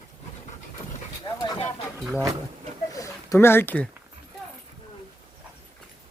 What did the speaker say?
तुम्ही आहे की.